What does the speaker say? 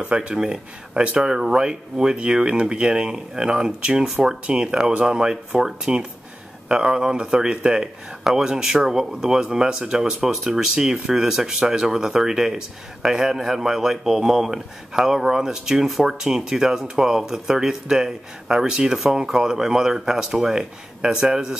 Affected me. I started right with you in the beginning, and on June 14th, I was on my 14th, on the 30th day. I wasn't sure what was the message I was supposed to receive through this exercise over the 30 days. I hadn't had my light bulb moment. However, on this June 14th, 2012, the 30th day, I received a phone call that my mother had passed away. As sad as this